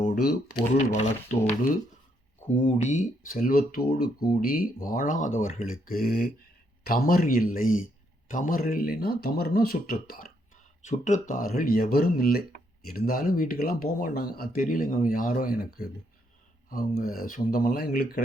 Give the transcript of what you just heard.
பொருள் வளத்தோடு கூடி செல்வத்தோடு கூடி வாழாதவர்களுக்கு தமர் இல்லை. தமர் இல்லைன்னா தமர்னா சுற்றத்தார். சுற்றத்தார்கள் எவரும் இல்லை. இருந்தாலும் வீட்டுக்கெல்லாம் போக மாட்டாங்க. அது தெரியலைங்க அவங்க யாரோ எனக்கு, அது அவங்க சொந்தமெல்லாம் எங்களுக்கு.